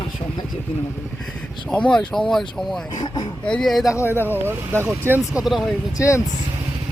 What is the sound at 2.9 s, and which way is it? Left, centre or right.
Speech, left.